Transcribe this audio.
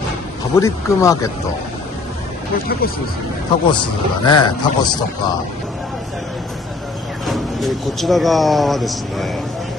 パブリックマーケット。これタコスですよね。タコスだね。タコスとか。で、こちら側はですね、